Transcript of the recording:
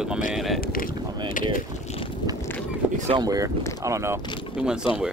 My man at? My man Derek. He's somewhere. I don't know. He went somewhere.